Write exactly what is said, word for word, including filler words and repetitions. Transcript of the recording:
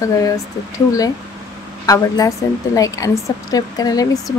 सगळं व्यवस्थित ठेवलं आहे. आवडला असेल तर लाईक आणि सबस्क्राईब करायला विसरू.